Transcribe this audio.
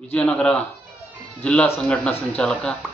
ವಿಜಯನಗರ ಜಿಲ್ಲಾ ಸಂಘಟನಾ ಸಂಚಾಲಕ.